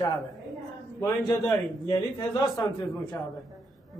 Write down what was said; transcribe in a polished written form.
ما اینجا داریم 1 لیتر 1000 سانتی متر مکعبه.